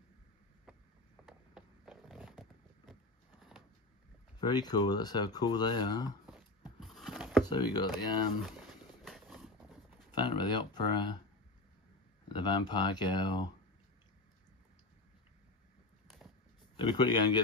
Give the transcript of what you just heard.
Very cool, that's how cool they are. So we got the Phantom of the Opera, the Vampire Girl. Let me quickly go and get